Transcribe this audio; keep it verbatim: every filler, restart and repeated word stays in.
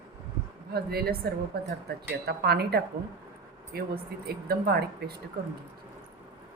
भाजलेल्या सर्व पदार्थाची आता पाणी टाकून व्यवस्थित एकदम बारीक पेस्ट करून घ्यायची.